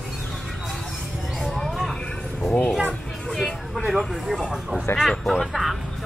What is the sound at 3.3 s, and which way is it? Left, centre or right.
Vehicle, centre.